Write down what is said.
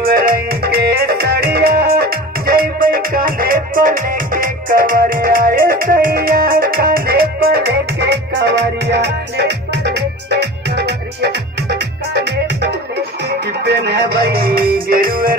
रंग के सड़िया जइबै कान्हे पर लेके कवरिया, ए सैया कान्हे पर लेके कवरिया। कि पेन्हबै गेरुआ।